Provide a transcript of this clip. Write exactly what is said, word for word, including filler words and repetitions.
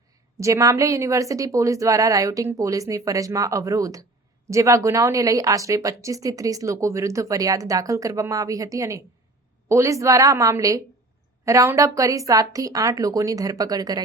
જે મામલે university police દ્વારા રાયોટિંગ, પોલીસની ફરજમાં અવરોધ જેવા ગુનાઓને લઈ આશરે પચીસથી ત્રીસ લોકો વિરુદ્ધ ફરિયાદ દાખલ કરવામાં આવી હતી અને પોલીસ દ્વારા આ મામલે રાઉન્ડ અપ કરી સાતથી આઠ લોકોની ધરપકડ કરાઈ.